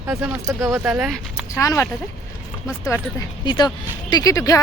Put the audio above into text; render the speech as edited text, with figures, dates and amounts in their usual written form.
असं मस्त गवत आलंय, छान वाटत आहे, मस्त वाटत आहे. इथं तिकीट घ्या.